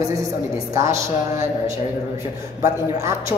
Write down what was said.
This is only discussion or sharing information, but in your actual